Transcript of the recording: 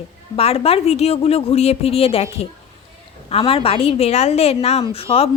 বারবার ভিডিওগুলো ঘুরিয়ে ফিরিয়ে দেখে। আমার বাড়ির বেড়ালদের নাম সব।